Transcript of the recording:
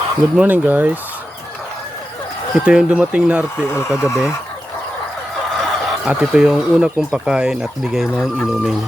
Good morning, guys. Ito yung dumating na RTL kagabi. At ito yung una kong pakain at bigay ng inumin.